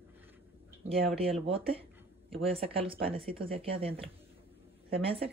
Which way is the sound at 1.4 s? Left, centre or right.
Centre.